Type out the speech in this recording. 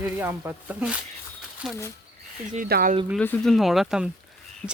আম পারতাম, মানে যে ডালগুলো শুধু নড়াতাম।